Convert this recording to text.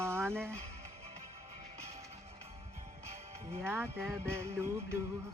Я тебе люблю.